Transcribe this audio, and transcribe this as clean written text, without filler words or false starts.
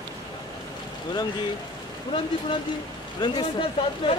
Poonam ji, Poonam ji, Poonam ji, Poonam ji sir साथ में।